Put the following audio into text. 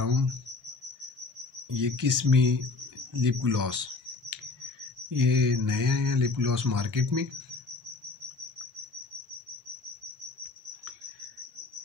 ये किस्मी lip gloss, ये नए आए हैं lip gloss market में।